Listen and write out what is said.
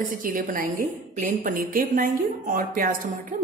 ऐसे चीले बनाएंगे, प्लेन पनीर के बनाएंगे और प्याज टमाटर।